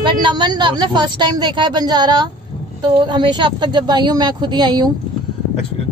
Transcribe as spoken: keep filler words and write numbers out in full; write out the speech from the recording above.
But नमन, आपने first time देखा है बंजारा, तो हमेशा अब तक जब आई हूँ मैं खुद ही आई हूँ।